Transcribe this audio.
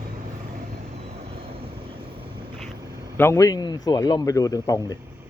ลองวิ่งสวนลมไปดูตรงๆดิ